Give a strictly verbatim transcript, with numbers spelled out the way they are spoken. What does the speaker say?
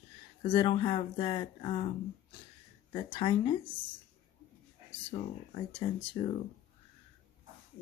'Cause I don't have that, um, that tightness, so I tend to.